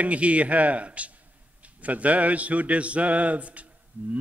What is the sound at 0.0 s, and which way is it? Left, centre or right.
A man's voice, right.